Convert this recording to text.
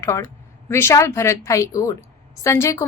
Rathod, Vishal Bharatbhai odd, Sanjay.